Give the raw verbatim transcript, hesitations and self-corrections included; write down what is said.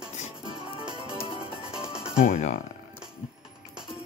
Hold on.